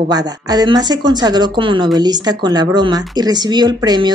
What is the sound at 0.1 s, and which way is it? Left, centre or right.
A woman's voice, centre.